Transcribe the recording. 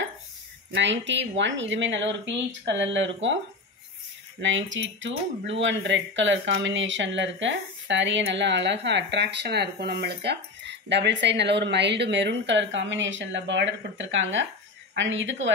91, இதுவுமே நல்ல ஒரு பீச் கலரில் இருக்கும். 92, blue and red colour காம்பினேஷனில் இருக்குது. சாரியே நல்லா அழகாக அட்ராக்ஷனாக இருக்கும் நம்மளுக்கு. டபுள் சைடு நல்ல ஒரு mild maroon colour காம்பினேஷனில் பார்டர் கொடுத்துருக்காங்க. அண்ட் இதுக்கு